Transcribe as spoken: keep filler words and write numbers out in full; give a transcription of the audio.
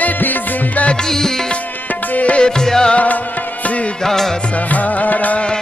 मेरी जिंदगी दे प्यार दा सहारा।